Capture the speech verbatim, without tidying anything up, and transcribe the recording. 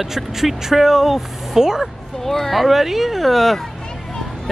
Trick or Treat Trail four? Four. Already? Uh,